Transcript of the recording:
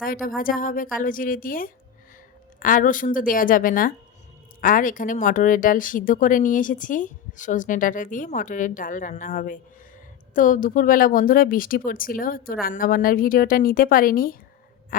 তাই এটা ভাজা হবে কালো জিরে দিয়ে, আর রসুন তো দেওয়া যাবে না। আর এখানে মটরের ডাল সিদ্ধ করে নিয়ে এসেছি, সজনে ডাঁটা দিয়ে মটরের ডাল রান্না হবে। তো দুপুরবেলা বন্ধুরা বৃষ্টি পড়ছিল, তো রান্নাবান্নার ভিডিওটা নিতে পারিনি।